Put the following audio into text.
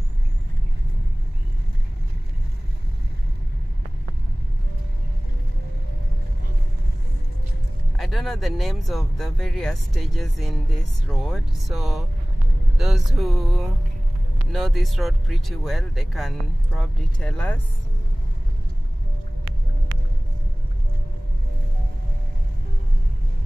I don't know the names of the various stages in this road, so those who know this road pretty well, they can probably tell us.